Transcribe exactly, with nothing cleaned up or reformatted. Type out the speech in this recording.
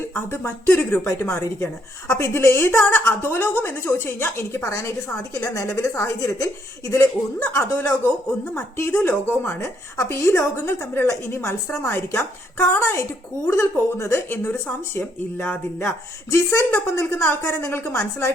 അത് മറ്റൊരു ഗ്രൂപ്പായിട്ട് മാറിയിരിക്കുകയാണ്. അപ്പൊ ഇതിലേതാണ് അധോലോകം എന്ന് ചോദിച്ചു കഴിഞ്ഞാൽ എനിക്ക് പറയാനായിട്ട് സാധിക്കില്ല. നിലവിലെ സാഹചര്യത്തിൽ ഇതിലെ ഒന്ന് അധോലോകവും ഒന്ന് മറ്റേതോ ലോകവുമാണ്. അപ്പൊ ഈ ലോകങ്ങൾ തമ്മിലുള്ള ഇനി മത്സരമായിരിക്കാം കാണാനായിട്ട് കൂടുതൽ പോകുന്നത് എന്നൊരു സംശയം ഇല്ലാതില്ല. ജിസേലിന്റെ ഒപ്പം നിൽക്കുന്ന ആൾക്കാരെ നിങ്ങൾക്ക് മനസ്സിലായി.